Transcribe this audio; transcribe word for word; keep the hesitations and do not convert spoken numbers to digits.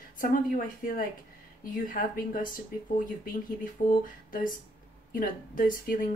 Some of you, I feel like you have been ghosted before, you've been here before. Those, you know, those feelings.